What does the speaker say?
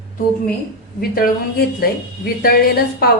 तूप मी वितळवून घेतलंय. वितळलेलंच पाव.